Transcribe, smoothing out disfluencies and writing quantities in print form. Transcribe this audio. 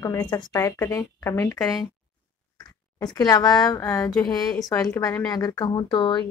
को मेरे सब्सक्राइब करें, कमेंट करें। इसके अलावा जो है इस ऑयल के बारे में अगर कहूँ तो।